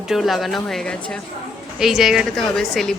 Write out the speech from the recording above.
লাগানো হয়ে গেছে। এই জায়গাটাতে হবে।